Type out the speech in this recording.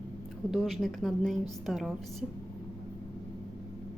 Художник над нею старався.